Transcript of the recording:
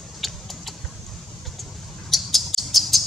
(no speech)